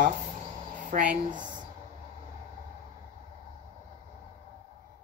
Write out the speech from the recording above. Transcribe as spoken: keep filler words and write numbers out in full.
Friends.